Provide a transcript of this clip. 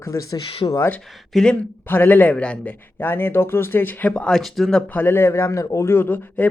Bakılırsa şu var. Film paralel evrende. Yani Doctor Strange hep açtığında paralel evrenler oluyordu ve